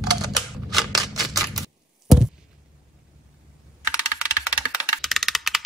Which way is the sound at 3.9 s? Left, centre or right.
Centre.